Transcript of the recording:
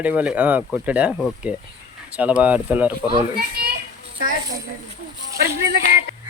కొట్టడా? Okay, చాలా బాగా ఆడుతున్నారు కుర్రోళ్ళు.